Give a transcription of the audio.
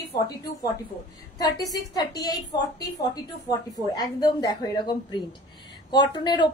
42, 44, 36, 38, 40, 42, 44। একদম দেখো এরকম প্রিন্ট কটনের।